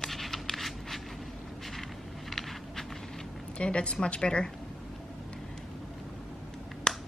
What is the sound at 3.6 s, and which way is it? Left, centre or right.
Speech, left.